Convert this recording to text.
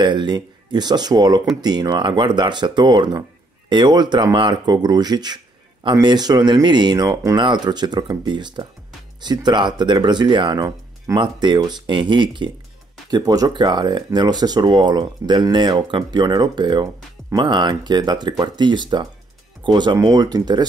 Il Sassuolo continua a guardarsi attorno e oltre a Marko Grujic ha messo nel mirino un altro centrocampista. Si tratta del brasiliano Matheus Henrique, che può giocare nello stesso ruolo del neo campione europeo, ma anche da trequartista, cosa molto interessante.